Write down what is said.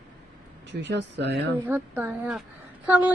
주셨어요. 주셨어요.